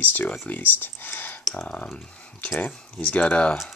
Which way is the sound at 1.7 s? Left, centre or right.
Left.